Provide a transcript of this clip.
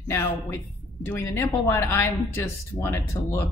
Now with doing the nipple one, I just want it to look